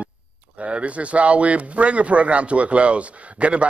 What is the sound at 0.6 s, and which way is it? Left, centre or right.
Speech, right.